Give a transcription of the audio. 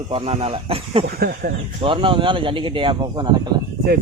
கொரோனானால, corona வந்தனால ஜல்லிக்கட்டு பக்கம் நடக்கலை.